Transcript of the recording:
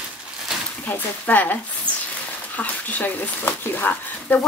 Okay, so first, I have to show you this little cute hat.